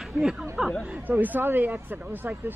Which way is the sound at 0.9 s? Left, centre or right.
Right.